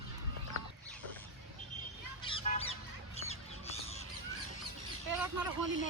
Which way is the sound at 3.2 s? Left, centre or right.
Centre.